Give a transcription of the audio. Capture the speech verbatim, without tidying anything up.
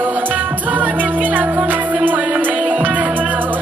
Todo aquel que la conoce muere en el intento.